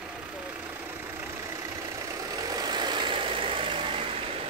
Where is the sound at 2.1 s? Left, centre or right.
Right.